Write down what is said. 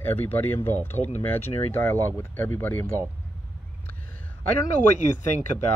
Everybody involved. Hold an imaginary dialogue with everybody involved. I don't know what you think about.